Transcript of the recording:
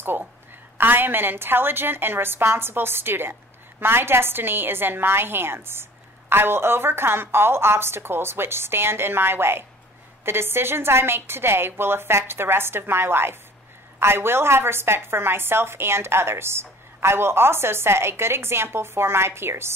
School. I am an intelligent and responsible student. My destiny is in my hands. I will overcome all obstacles which stand in my way. The decisions I make today will affect the rest of my life. I will have respect for myself and others. I will also set a good example for my peers.